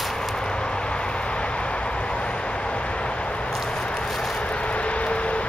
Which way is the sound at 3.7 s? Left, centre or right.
Left.